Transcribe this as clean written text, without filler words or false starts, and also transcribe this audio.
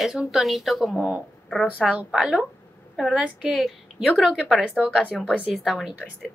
Es un tonito como rosado palo. La verdad es que yo creo que para esta ocasión pues sí está bonito este.